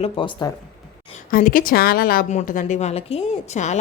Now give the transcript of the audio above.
పోస్తారు. అందుకే చాలా లాభం ఉంటుందండి వాళ్ళకి. చాలా.